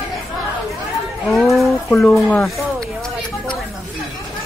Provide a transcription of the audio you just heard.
Oh, kulunga.